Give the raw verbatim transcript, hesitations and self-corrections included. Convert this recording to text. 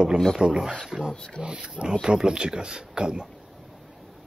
Problem, no problem. Gloves, gloves, gloves. No problem, chicas. Calma.